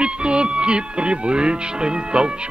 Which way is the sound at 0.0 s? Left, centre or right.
Right.